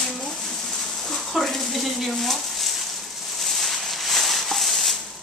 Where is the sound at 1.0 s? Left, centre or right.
Centre.